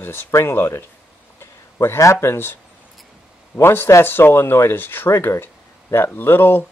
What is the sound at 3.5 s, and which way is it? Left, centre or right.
Speech, left.